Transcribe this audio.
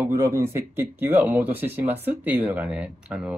グロビン赤血球はお戻ししますっていうのがね、